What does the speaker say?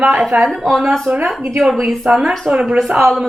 Efendim. Ondan sonra gidiyor bu insanlar. Sonra burası ağlama.